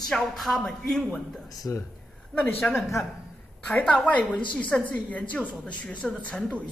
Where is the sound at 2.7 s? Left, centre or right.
Left.